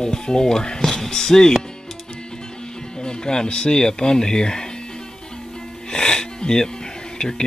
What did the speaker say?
Whole floor. You can see what I'm trying to see up under here. Yep, sure.